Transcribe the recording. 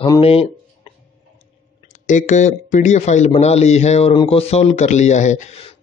हमने एक PDF file बना ली है और उनको सॉल्व कर लिया है।